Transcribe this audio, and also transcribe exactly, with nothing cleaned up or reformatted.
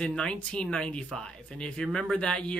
In nineteen ninety-five, and if you remember that year,